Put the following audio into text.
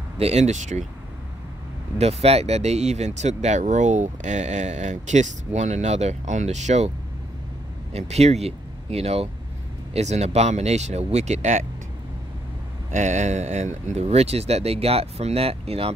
The industry. The fact that they even took that role and kissed one another on the show, and period, you know, is an abomination, a wicked act. And the riches that they got from that, you know, I'm